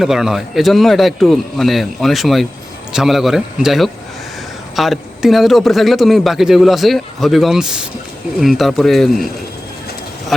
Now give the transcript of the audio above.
বাড়ানো হয়, এজন্য এটা একটু মানে অনেক সময় ঝামেলা করে। যাই হোক, আর 3000-এর ওপরে থাকলে তুমি বাকি যেগুলো আছে হবিগঞ্জ, তারপরে।